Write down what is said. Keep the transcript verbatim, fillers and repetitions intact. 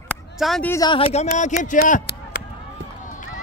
爭啲咋，係咁樣 keep 住啊！